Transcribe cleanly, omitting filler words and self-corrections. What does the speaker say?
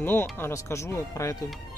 Но расскажу про эту.